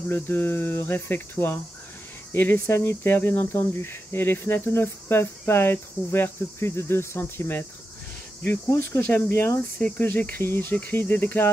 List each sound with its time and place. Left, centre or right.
0.1 s speech: left
8.7 s speech: left